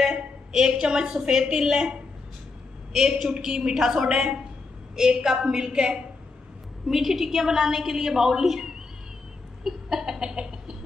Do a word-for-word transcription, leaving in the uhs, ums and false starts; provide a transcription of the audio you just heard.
एक चम्मच सफ़ेद तिल है, एक चुटकी मीठा सोडा है, एक कप मिल्क है। मीठी टिक्कियाँ बनाने के लिए बाउल लिया।